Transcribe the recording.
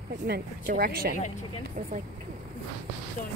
It meant direction. I was like.